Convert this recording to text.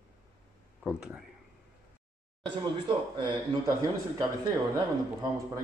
Contrario. Hemos visto nutación es el cabeceo, ¿verdad? Cuando empujamos por aquí.